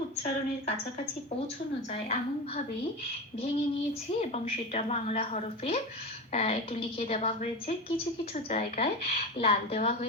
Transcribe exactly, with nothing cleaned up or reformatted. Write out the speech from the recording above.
উচ্চারণের কাছাকাছি পৌঁছানো যায় এমনভাবেই ভেঙে নিয়েছি এবং সেটা বাংলা হরফে একটু লিখে দেওয়া হয়েছে। কিছু কিছু জায়গায় লাল দেওয়া হয়েছে।